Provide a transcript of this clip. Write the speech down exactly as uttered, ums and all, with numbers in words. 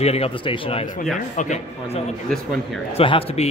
Getting off the station either. Yeah. Okay. No, on this one here. So it has to be.